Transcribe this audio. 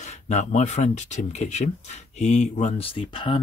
Now, my friend Tim Kitchen, he runs the Pan